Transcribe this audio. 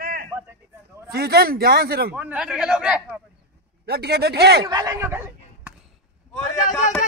Season ध्यान से रम। डट के डट के।